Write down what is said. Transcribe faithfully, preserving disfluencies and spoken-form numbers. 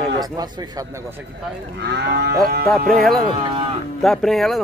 Negócio, né? Quase fechado o negócio aqui, tá aí. É, tá prenha ela não? Tá prenha ela não.